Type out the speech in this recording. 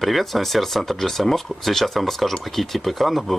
Привет, с вами сервис-центр GSM Moscow. Сейчас я вам расскажу, какие типы экранов бывают.